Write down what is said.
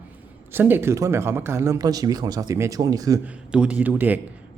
ฉันเด็กถือถ้วยหมายความว่าการเริ่มต้นชีวิตของชาวราศีเมษช่วงนี้คือ ดูดีดูเด็ก